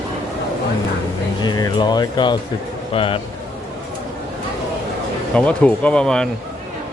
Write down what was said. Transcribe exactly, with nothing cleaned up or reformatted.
อืมนี่ร้อยเก้าสิบแปด คำว่าถูกก็ประมาณ